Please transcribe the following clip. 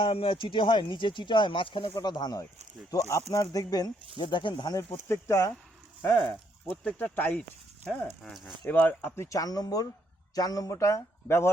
চিটে হয়, নিচে চিটে হয়, মাঝখানে কটা ধান হয়। তো আপনার দেখবেন যে দেখেন ধানের প্রত্যেকটা, হ্যাঁ, প্রত্যেকটা টাইট। হ্যাঁ, এবার আপনি 4 নম্বরটা ব্যবহার।